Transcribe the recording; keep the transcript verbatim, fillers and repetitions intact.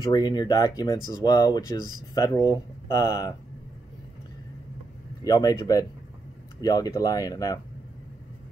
In your documents as well, which is federal. Uh, y'all made your bed. Y'all get to lie in it now.